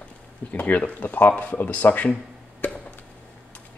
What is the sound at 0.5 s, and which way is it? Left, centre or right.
Speech, left.